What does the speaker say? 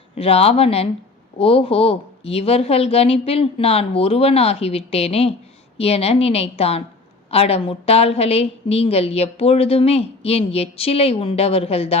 ராவணன், ஓஹோ, இவர்கள் கணிப்பில் நான் ஒருவனாகிவிட்டேனே என நினைத்தான். அட முட்டாள்களே, நீங்கள் எப்பொழுதுமே என் எச்சிலை உண்டவர்கள்தான்.